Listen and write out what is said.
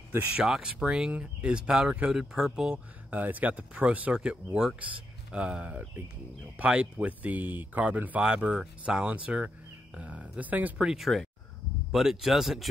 The shock spring is powder coated purple. It's got the Pro Circuit Works pipe with the carbon fiber silencer. This thing is pretty trick, but it doesn't